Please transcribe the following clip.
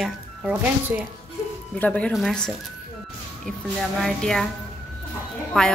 সৰহকৈ আনিছোঁ, এয়া দুটা পেকেট সোমাই আছে। এইফালে আমাৰ এতিয়া। পায়স।